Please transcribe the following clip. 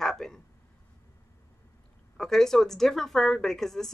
Happen. Okay, so it's different for everybody because this